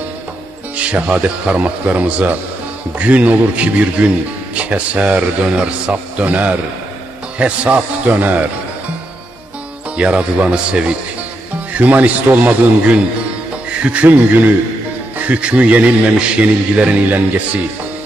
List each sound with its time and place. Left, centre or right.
0.7 s a man's voice: right
9.9 s a man's voice: right
11.7 s a man's voice: right